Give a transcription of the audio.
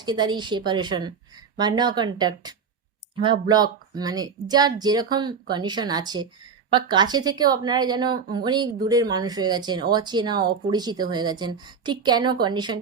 আজকে দাঁড়িয়ে সেপারেশন বা নো কন্ট্যাক্ট বা ব্লক, মানে যার যেরকম কন্ডিশন আছে, বা কাছে থেকেও আপনারা যেন অনেক দূরের মানুষ হয়ে গেছেন, অচেনা অপরিচিত হয়ে গেছেন, ঠিক কেন কন্ডিশন?